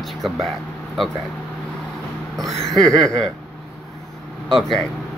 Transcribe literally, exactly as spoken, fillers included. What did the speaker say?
Come back. Okay. Okay.